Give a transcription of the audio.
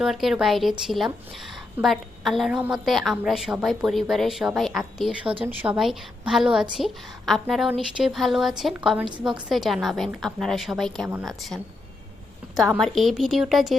নেটওয়ার্কের বাইরে ছিলাম, বাট আল্লাহর রহমতে আমরা সবাই, পরিবারের সবাই, আত্মীয় স্বজন সবাই ভালো আছি। আপনারাও নিশ্চয়ই ভালো আছেন। কমেন্টস বক্সে জানাবেন আপনারা সবাই কেমন আছেন। তো আমার এই ভিডিওটা যে